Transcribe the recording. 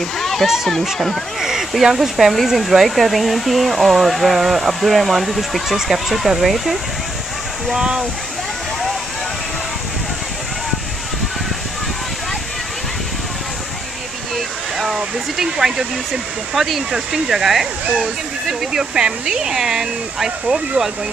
Best solution है। तो यहाँ कुछ फैमिलीज़ इंजॉय कर रही थी और अब्दुल रहमान भी कुछ पिक्चर्स कैप्चर कर रहे थे। वाओ, के लिए भी ये visiting point of view से बहुत ही इंटरेस्टिंग जगह है। तो you can visit with your family and I hope you are going।